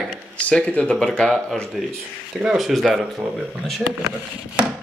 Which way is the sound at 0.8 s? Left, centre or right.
Centre.